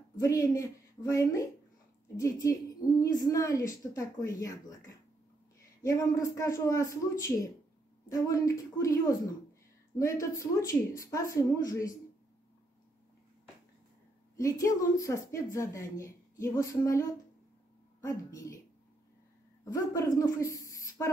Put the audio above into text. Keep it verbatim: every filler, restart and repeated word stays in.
Время войны дети не знали, что такое яблоко. Я вам расскажу о случае, довольно-таки курьезном, но этот случай спас ему жизнь. Летел он со спецзадания. Его самолет подбили. Выпрыгнув из